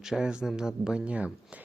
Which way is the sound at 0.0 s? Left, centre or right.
Centre.